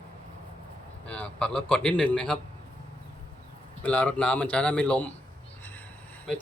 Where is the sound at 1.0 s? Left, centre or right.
Centre.